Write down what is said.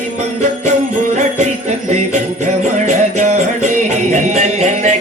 മങ്കത്തമ്പുരാട്ടി തന്റെ മുഖമഴകാണേ. അങ്ങനെ.